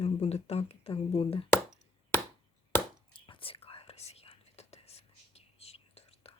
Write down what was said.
Буде так і так буде. Отсікаю росіян від Одеси на віки вічні, відвертаю.